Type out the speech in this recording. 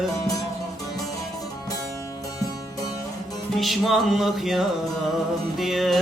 Pişmanlık yaram diye.